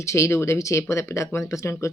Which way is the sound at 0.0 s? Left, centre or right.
Left.